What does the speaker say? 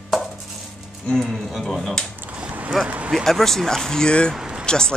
I don't know. Have you ever seen a view just like